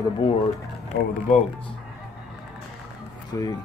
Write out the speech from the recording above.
The board over the bolts. See?